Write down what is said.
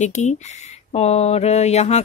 की। और यहाँ।